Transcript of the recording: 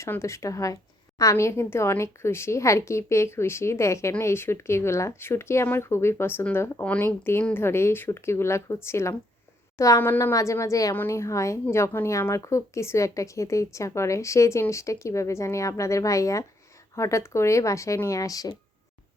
সন্তুষ্ট হয়। আমিও কিন্তু অনেক খুশি। আর কি পেয়ে খুশি দেখেন এই শুটকিগুলা। শুটকি আমার খুবই পছন্দ, অনেক দিন ধরে এই শুটকিগুলা খুঁজছিলাম। তো আমার না মাঝে মাঝে এমনই হয়, যখনই আমার খুব কিছু একটা খেতে ইচ্ছা করে সেই জিনিসটা কিভাবে জানি আপনাদের ভাইয়া হঠাৎ করে বাসায় নিয়ে আসে।